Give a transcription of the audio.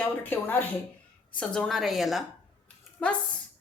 यावर ठेवणार आहे, सजवणार आहे याला. बस.